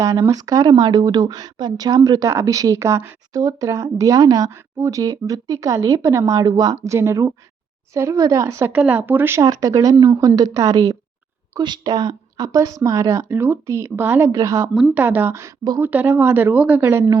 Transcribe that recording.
ನಮಸ್ಕಾರ ಮಾಡುವುದು, ಪಂಚಾಮೃತ ಅಭಿಷೇಕ, ಸ್ತೋತ್ರ, ಧ್ಯಾನ, ಪೂಜೆ, ಮೃತ್ತಿಕಾ ಲೇಪನ ಮಾಡುವ ಜನರು ಸರ್ವದಾ ಸಕಲ ಪುರುಷಾರ್ಥಗಳನ್ನು ಹೊಂದುತ್ತಾರೆ. ಕುಷ್ಠ, ಅಪಸ್ಮಾರ, ಲೂತಿ, ಬಾಲಗ್ರಹ ಮುಂತಾದ ಬಹುತರವಾದ ರೋಗಗಳನ್ನು.